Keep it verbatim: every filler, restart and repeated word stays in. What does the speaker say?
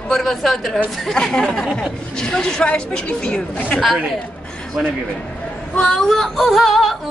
Por vosotros. She's going to try especially for you. Brilliant. Whenever you're ready.